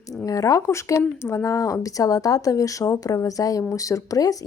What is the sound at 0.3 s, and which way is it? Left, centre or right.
Speech, left.